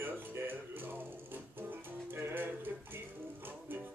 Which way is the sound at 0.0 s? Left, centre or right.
Right.